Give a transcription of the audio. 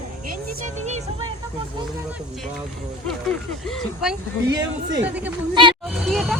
গেঞ্জিটা দিয়েই সবাই এত প্রশংসা করছে। টিএমসি। কি এটা?